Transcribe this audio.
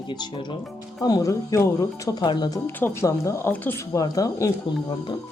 Geçiyorum. Hamuru yoğurup toparladım. Toplamda 6 su bardağı un kullandım.